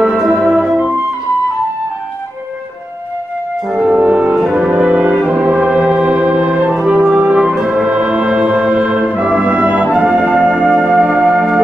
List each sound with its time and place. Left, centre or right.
0.0 s music: centre
0.7 s music: right
3.7 s music: centre
4.6 s brass instrument: centre
6.9 s music: centre
7.5 s music: centre
7.8 s brass instrument: right
9.9 s music: centre